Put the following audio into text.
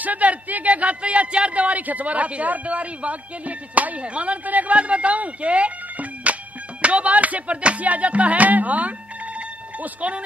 धरती के खातिर या चार दीवारी खिंचवा रखी है। चार दीवारी बाग के लिए खिंचवाई है। मगर तेरे एक बात बताऊं के जो बाहर से परदेसी आ जाता है, हाँ, उसको।